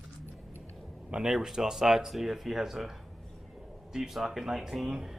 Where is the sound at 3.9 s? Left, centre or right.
Centre.